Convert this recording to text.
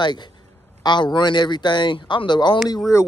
Like I run everything. I'm the only real